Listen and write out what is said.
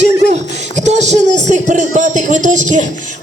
Хто ще не встиг придбати квиточки?